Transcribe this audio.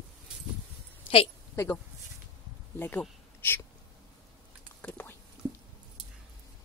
Hey, let go. Let go. Shh. Good boy.